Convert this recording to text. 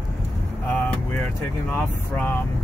We are taking off from